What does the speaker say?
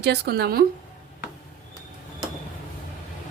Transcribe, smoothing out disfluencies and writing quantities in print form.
చేసుకుందాము.